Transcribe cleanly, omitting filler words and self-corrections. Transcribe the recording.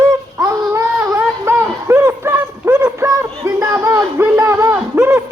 আল্লাহু আকবার। বীর ইসলাম, বীর ইসলাম। জিন্দাবাদ, জিন্দাবাদ। বীর।